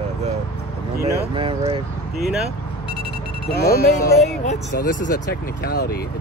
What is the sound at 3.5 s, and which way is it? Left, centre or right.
Speech, left.